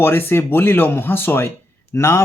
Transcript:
পরে সে বলিল, মহাশয়, না।